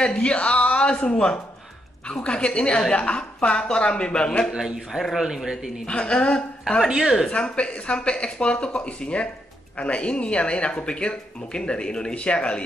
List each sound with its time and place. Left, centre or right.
0.0 s a woman's voice: left
4.5 s a man's voice: centre
5.9 s speech: centre